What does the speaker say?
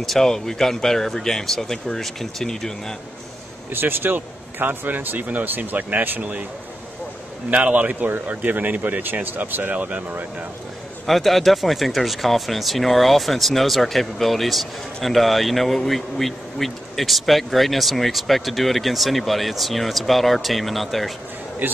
Tell it. We've gotten better every game, so I think we're just continue doing that. Is there still confidence, even though it seems like nationally not a lot of people are giving anybody a chance to upset Alabama right now? I definitely think there's confidence. You know, our offense knows our capabilities, and you know, we expect greatness, and we expect to do it against anybody. It's, you know, it's about our team and not theirs. Is